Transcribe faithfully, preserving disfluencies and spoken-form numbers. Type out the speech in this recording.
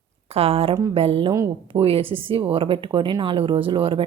కారం, బెల్లం, ఉప్పు వేసేసి ఊరబెట్టుకొని నాలుగు రోజులు ఊరబెట్టాలి.